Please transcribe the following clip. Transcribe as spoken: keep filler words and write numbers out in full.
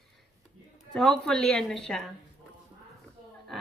So, hopefully, ano siya.